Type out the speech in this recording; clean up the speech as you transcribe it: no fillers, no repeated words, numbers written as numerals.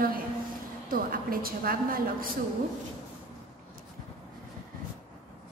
રહે. તો આપણે જવાબમાં લખશું.